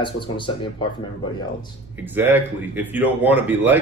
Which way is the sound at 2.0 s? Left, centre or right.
Centre.